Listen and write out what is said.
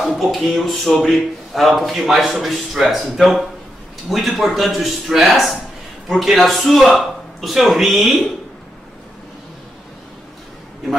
Um pouquinho mais sobre stress. Então, muito importante o stress, porque no seu rim,